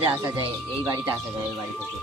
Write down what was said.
আসা যায়, এই বাড়িতে আসা যায়, ওই বাড়ি থেকে।